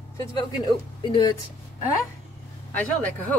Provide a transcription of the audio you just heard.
Zitten we ook in de hut. Hè? Hij is wel lekker hoog.